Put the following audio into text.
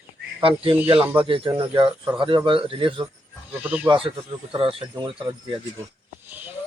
তার টিম গিয়া লম্বা গিয়ে এখানে গিয়া সরকারিভাবে রিলিফ যতটুকু আছে ততটুকু তারা সাহায্য করে তারা দিয়া দিব।